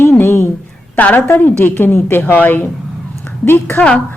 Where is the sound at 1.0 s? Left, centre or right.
Left.